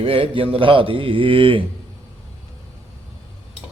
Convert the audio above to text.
నైవేద్యం దదాతి.